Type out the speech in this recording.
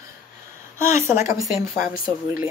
So like I was saying before, I was so rudely